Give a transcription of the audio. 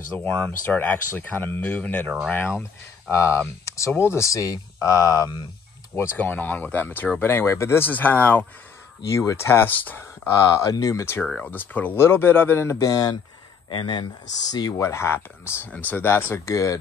The worms start actually kind of moving it around. So we'll just see what's going on with that material. But anyway, but this is how you would test a new material. Just put a little bit of it in the bin and then see what happens. And so that's a good